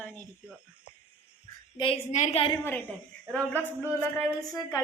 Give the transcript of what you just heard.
അവനിരിക്കുക. Guys, ഞാനൊരു കാര്യം പറയട്ടെ. Roblox blue lock rivals.